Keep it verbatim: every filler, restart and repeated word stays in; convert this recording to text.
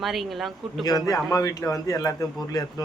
மாதிரி இங்கெல்லாம் கூட்டு இங்கே வந்து அம்மா வீட்டில் வந்து எல்லாத்தையும் பொருள் எடுத்துன்னு.